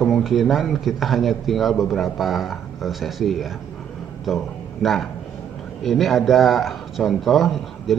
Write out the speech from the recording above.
Kemungkinan kita hanya tinggal beberapa sesi ya. Tuh. Nah, ini ada contoh. Jadi